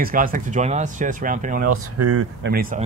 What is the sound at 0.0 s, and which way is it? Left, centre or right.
Speech, centre.